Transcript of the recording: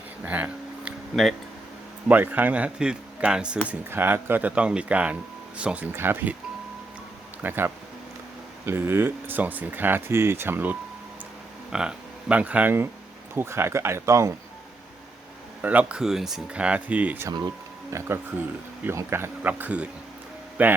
นะฮะ ใน บ่อยครั้งนะฮะที่การซื้อสินค้าก็จะต้องมีการส่งสินค้าผิด นะครับ หรือส่งสินค้าที่ชำรุด บางครั้งผู้ขายก็อาจจะต้อง รับคืนสินค้าที่ชำรุดนะก็คือเรื่องของการรับคืน แต่